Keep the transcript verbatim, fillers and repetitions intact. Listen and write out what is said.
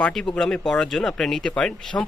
Party প্রোগ্রামে পরার জন্য আপনারা নিতে পারেন।